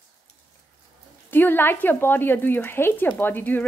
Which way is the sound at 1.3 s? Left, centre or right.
Left.